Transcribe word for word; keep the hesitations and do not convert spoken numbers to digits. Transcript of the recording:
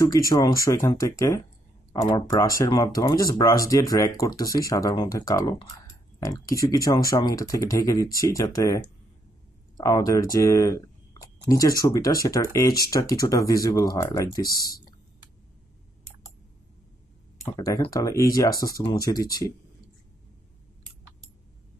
কিছু অংশ এখান থেকে আমার ব্রাশের মাধ্যমে আমি জাস্ট ব্রাশ দিয়ে ড্র্যাগ করতেছি সাদার মধ্যে কালো, অ্যান্ড কিছু কিছু অংশ আমি এটা থেকে ঢেকে দিচ্ছি যাতে আমাদের যে নিচের ছবিটা সেটার এজটা কিছুটা ভিজিবল হয়, লাইক this. ওকে, দেখেন তাহলে এই যে আস্তে আস্তে মুছে দিচ্ছি।